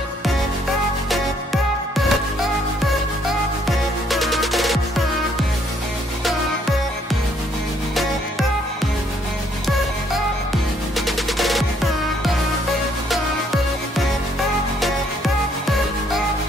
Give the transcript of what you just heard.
(no speech)